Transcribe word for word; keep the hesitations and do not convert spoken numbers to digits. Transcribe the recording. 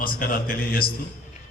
నమస్కారాలు తెలియజేస్తూ.